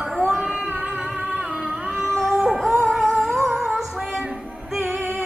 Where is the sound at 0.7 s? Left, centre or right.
Right.